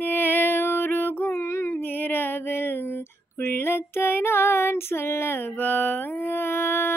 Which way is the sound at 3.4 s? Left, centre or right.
Left.